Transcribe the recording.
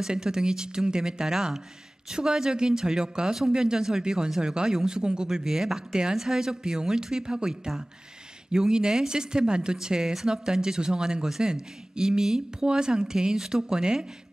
센터 등이 집중됨에 따라 추가적인 전력과 송변전 설비 건설과 용수 공급을 위해 막대한 사회적 비용을 투입하고 있다. 용인의 시스템 반도체 산업단지 조성하는 것은 이미 포화 상태인 수도권의